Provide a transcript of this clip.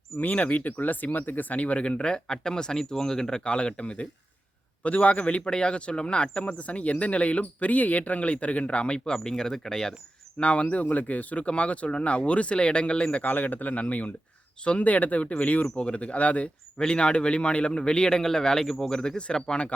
மீன வீட்டுக்குள்ளே சிம்மத்துக்கு சனி வருகின்ற அட்டம சனி துவங்குகின்ற காலகட்டம் இது. பொதுவாக வெளிப்படையாக சொல்லணும்னா அட்டமத்து சனி எந்த நிலையிலும் பெரிய ஏற்றங்களை தருகின்ற அமைப்பு அப்படிங்கிறது கிடையாது. நான் வந்து உங்களுக்கு சுருக்கமாக சொல்லணும்னா ஒரு சில இடங்களில் இந்த காலகட்டத்தில் நன்மை உண்டு. சொந்த இடத்தை விட்டு வெளியூர் போகிறதுக்கு, அதாவது வெளிநாடு வெளிமாநிலம்னு வெளியிடங்களில் வேலைக்கு போகிறதுக்கு சிறப்பான